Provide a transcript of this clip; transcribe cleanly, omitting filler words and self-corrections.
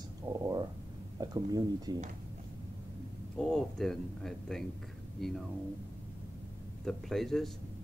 Or a community? All of them, I think, the places.